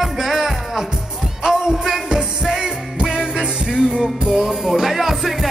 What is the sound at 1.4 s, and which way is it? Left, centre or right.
Music, right.